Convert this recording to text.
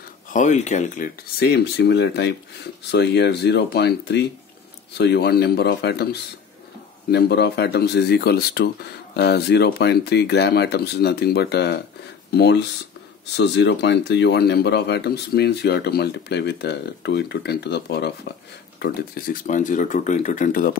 How will calculate? Same similar type. So here 0.3. So you want number of atoms. Number of atoms is equals to 0.3 gram atoms is nothing but moles. So 0.3, you want number of atoms means you have to multiply with 2 into 10 to the power of 23, 6.022 into 10 to the